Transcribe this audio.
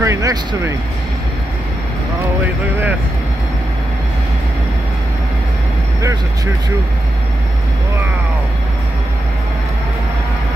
Train next to me. Oh wait, look at that. There's a choo-choo. Wow.